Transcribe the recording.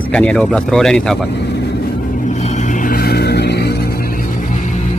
Scania 12 roda ini sahabat.